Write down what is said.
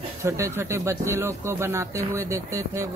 छोटे छोटे बच्चे लोग को बनाते हुए देखते थे।